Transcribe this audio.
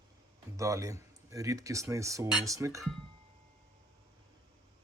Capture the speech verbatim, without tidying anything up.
Далі рідкісний соусник.